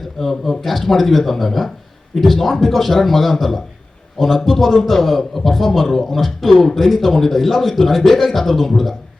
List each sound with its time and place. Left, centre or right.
0.2 s a man's voice: centre